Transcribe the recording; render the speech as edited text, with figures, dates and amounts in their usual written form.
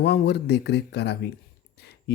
सर्वांवर देखरेख करावी.